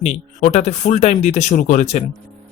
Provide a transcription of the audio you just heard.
ওটাতে full time দিতে শুরু করেছেন।